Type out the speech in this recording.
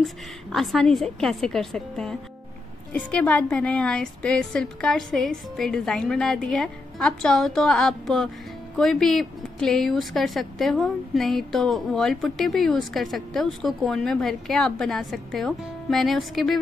आसानी से कैसे कर सकते हैं। इसके बाद मैंने यहाँ इस पर शिल्पकार से इस पर डिज़ाइन बना दिया है। आप चाहो तो आप कोई भी क्ले यूज़ कर सकते हो, नहीं तो वॉल पुट्टी भी यूज़ कर सकते हो, उसको कोन में भर के आप बना सकते हो। मैंने उसकी भी